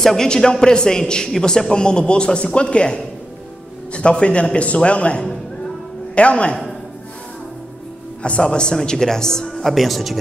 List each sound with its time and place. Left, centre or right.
0.0 s a woman's voice: centre; by 6.7 s left
8.2 s a man's voice: left
9.6 s speech: centre